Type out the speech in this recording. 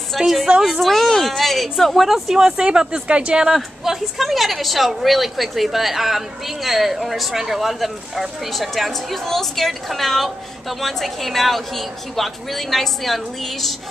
He's so sweet. Guy. So what else do you want to say about this guy, Jana? Well, he's coming out of his shell really quickly, but being an owner surrender, a lot of them are pretty shut down. So he was a little scared to come out, but once I came out, he walked really nicely on leash.